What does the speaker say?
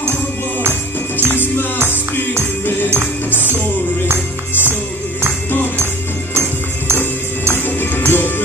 What keeps my spirit soaring, soaring. Come on now. Your